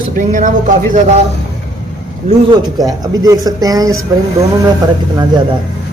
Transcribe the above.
Spring है ना वो काफ़ी ज़्यादा लूज़ हो चुका है। अभी देख सकते हैं ये स्प्रिंग दोनों में फ़र्क कितना ज़्यादा है।